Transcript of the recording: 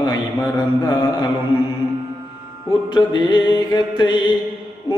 மறந்தாலும் உற்ற தேகத்தை.